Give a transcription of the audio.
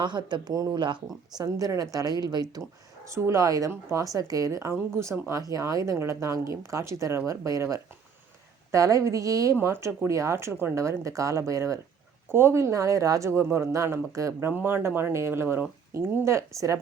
நாகத்தை பூணூலாகவும் சந்திரனை தலையில் வைத்தும் சூலாயுதம், பாசக்கயிறு, அங்குசம் ஆகிய ஆயுதங்களை தாங்கியும் காட்சி தரவர் பைரவர். தலைவிதியையே மாற்றக்கூடிய ஆற்றல் கொண்டவர் இந்த கால பைரவர். கோவில்னாலே ராஜகோபுரம் தான் நமக்கு பிரம்மாண்டமான நினைவில் வரும். இந்த சிறப்பு.